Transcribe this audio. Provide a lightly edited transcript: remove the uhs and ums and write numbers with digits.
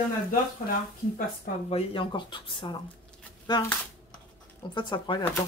Il y en a d'autres là qui ne passent pas. Vous voyez, il y a encore tout ça là. Là. En fait, ça pourrait aller là-dedans.